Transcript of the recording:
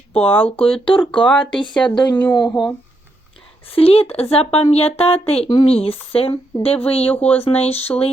Палкою торкатися до нього. Слід запам'ятати місце, де ви його знайшли.